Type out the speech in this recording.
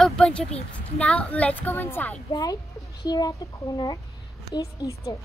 A bunch of peeps. Now let's go inside. Right here at the corner is Easter.